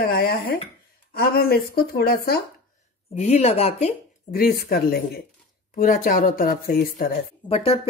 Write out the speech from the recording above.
लगाया है। अब हम इसको थोड़ा सा घी लगा के ग्रीस कर लेंगे पूरा चारों तरफ से इस तरह से। बटर।